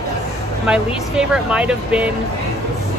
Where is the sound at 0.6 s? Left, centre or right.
Centre.